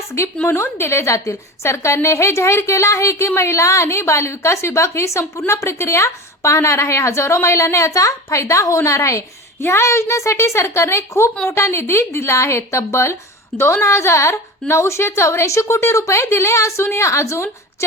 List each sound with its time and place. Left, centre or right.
0.4 s a woman's voice: left
9.6 s a woman's voice: left